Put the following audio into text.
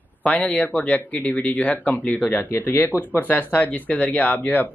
Final year project की DVD जो है कंप्लीट हो जाती है। तो ये कुछ प्रोसेस था जिसके ज़रिए आप जो है।